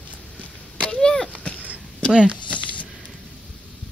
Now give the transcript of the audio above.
Look. Where?